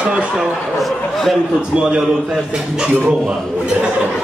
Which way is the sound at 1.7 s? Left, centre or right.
Centre.